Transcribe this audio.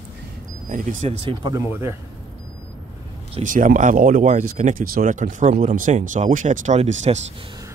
And you can see the same problem over there. So you see, I have all the wires disconnected, so that confirms what I'm saying. So I wish I had started this test.